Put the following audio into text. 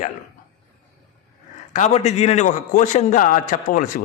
కాబట్టి దీనిని ఒక కోశంగా చెప్పవలసి.